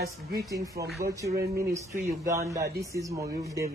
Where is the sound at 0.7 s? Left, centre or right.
Right.